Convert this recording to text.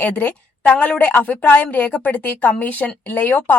എതിരെ തങ്ങളുടെ അഭിപ്രായം രേഖപ്പെടുത്തി കമ്മീഷൻ ലയോ.